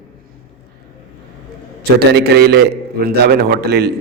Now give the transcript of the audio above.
ചോറ്റാനിക്കരയിലെ വൃന്ദാവൻ ഹോട്ടലിൽ.